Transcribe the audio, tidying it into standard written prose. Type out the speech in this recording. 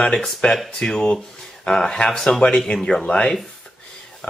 Expect to have somebody in your life.